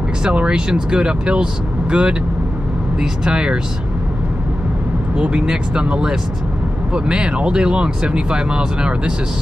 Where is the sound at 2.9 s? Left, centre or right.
Centre.